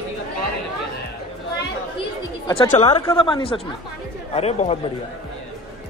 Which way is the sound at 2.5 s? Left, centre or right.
Centre.